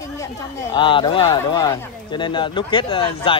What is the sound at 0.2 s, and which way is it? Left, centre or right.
Speech, centre.